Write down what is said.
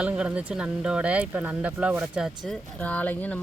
இறாலும் கிடந்துச்சு நண்டோட. இப்போ நண்டை ஃபுல்லாக உடச்சாச்சு. இறாலையும் நம்ம.